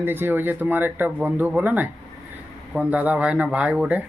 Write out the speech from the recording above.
দিয়েছি। ওই যে তোমার একটা বন্ধু বলে না, কোন দাদা ভাই না ভাই ওঠে।